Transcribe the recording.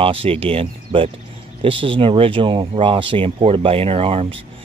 Rossi again, but this is an original Rossi imported by Interarms.